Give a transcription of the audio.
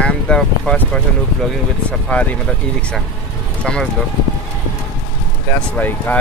I am the first person who vlogging with Safari, मतलब e rickshaw समझ लो। That's भाई।